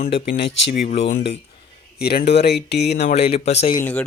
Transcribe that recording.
ഉണ്ട്, പിന്നെ HB blue ഉണ്ട്. ഈ രണ്ട് വെറൈറ്റി നമ്മളതിൽ ഇപ്പോൾ സെയിലിന്.